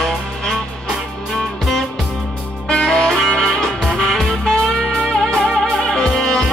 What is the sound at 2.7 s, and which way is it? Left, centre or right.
Music, centre.